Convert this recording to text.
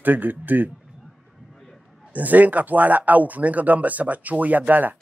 Tegedde. Nze nkatwala out ne nkagamba, saba kyoyagala.